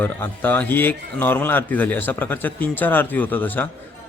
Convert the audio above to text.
तर आता ही एक नॉर्मल आरती झाली. अशा प्रकारच्या 3-4 आरती होतात अशा.